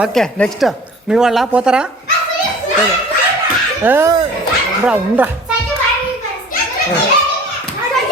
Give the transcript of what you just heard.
Okay, next మీ వాళ్ళ పోతారా? ఏ, ఉండరా ఉండరా.